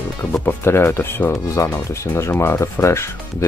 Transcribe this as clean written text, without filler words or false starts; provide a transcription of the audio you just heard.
как бы повторяю это все заново. То есть я нажимаю Refresh.